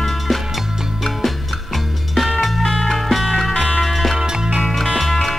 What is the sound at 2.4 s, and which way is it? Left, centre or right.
Music, centre.